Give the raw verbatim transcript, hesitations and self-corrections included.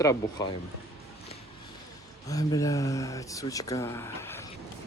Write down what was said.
Бухаємо. Ай, блядь, сучка.